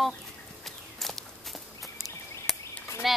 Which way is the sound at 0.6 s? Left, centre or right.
Centre.